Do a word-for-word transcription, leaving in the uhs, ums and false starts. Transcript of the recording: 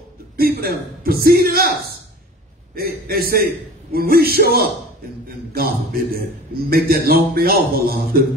The people that preceded us, they, they say, when we show up, and, and God forbid that, make that long day off, Allah.